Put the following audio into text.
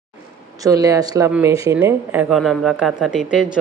চলে আসলাম মেশিনে। এখন আমরা কাঁথাটিতে।